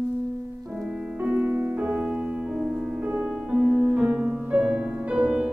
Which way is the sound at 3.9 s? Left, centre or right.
Centre.